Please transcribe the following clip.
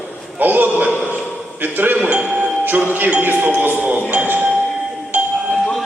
Павло Дмитрович, підтримуємо Чортків місто обласного значення.